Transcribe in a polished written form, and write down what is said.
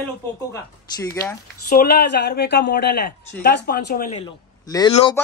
लो Poco का। ठीक है। 16,000 रुपए का मॉडल है, 10,500 में ले लो। ले लो।